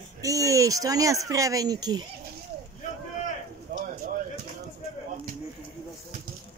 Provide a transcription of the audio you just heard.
И що ни я спря, бе, Ники?